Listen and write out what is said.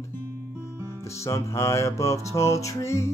The sun high above tall trees.